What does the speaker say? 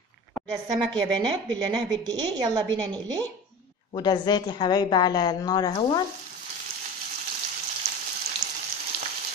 ده السمك يا بنات بليناه بالدقيق، يلا بينا نقليه. وده الزيت يا حبايبي على النار اهو.